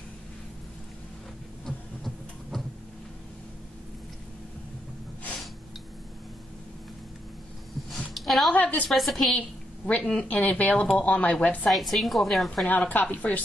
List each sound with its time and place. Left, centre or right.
1.7 s a sound: centre
8.1 s a sound: centre
8.5 s a woman's voice: centre
8.8 s a woman's voice: centre
9.8 s speech: centre
11.7 s a woman's voice: centre
12.6 s a woman's voice: left